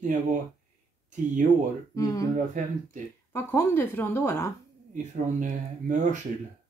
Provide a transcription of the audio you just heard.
När jag var 10 år, 1950. Var kom du ifrån då? Ifrån Mörsil.